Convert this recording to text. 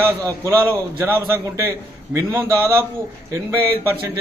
కులాల జనాభా సంఖ్య ఉంటే మినిమం దాదాపు 85%